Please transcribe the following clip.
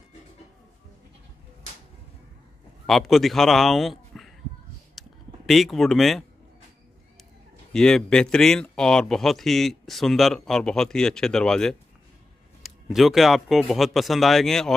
आपको दिखा रहा हूँ टीक वुड में ये बेहतरीन और बहुत ही सुंदर और बहुत ही अच्छे दरवाजे, जो कि आपको बहुत पसंद आएंगे। और।